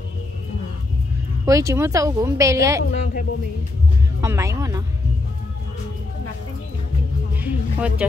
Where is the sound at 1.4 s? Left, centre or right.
Centre.